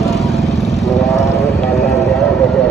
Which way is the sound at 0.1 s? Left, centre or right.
Centre.